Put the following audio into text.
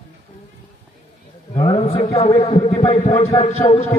ଦଳର ସଂଖ୍ୟା ଆଉ ଏକ ବୃଦ୍ଧି ପାଇ ପହଞ୍ଚିଲା 34।